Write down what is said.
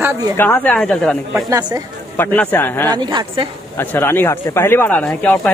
कहाँ से आए हैं जल चढ़ाने के लिए? पटना से। पटना से आए हैं, रानी घाट से। अच्छा, रानी घाट से पहली बार आ रहे हैं क्या? और